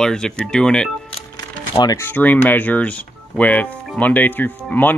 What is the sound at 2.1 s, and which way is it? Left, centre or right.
Speech, left.